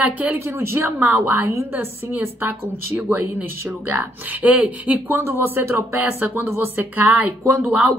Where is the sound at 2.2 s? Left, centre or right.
Right.